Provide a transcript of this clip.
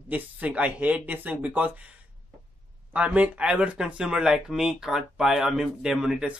This thing, I hate this thing because I mean, average consumer like me can't buy, I mean, their monitors.